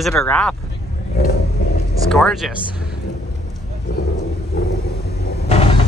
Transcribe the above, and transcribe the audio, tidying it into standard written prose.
Is it a wrap? It's gorgeous.